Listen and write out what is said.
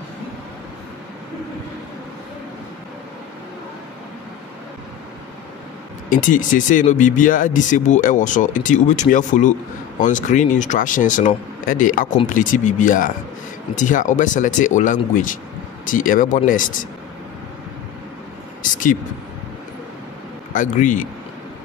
Nti seesei no biribiara disable wɔ so, nti wobɛtumi afollow on screen instructions no de acomplete biribiara. Nti ha wobɛselect wo language, nti yɛbɛbɔ next, skip, agree.